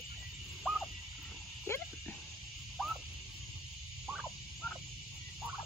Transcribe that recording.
Get it.